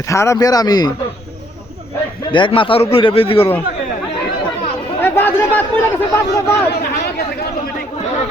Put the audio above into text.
Third umpire আমি। দেখ মাথার উপরে উঠে বেজি করবো। বাদ রে বাদ, পড়ে গেছে, বাদ রে বাদ।